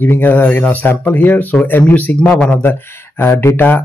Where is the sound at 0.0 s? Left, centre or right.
Left.